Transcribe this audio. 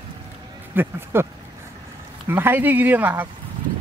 দেখছো মাইরি গিয়ে মাছ।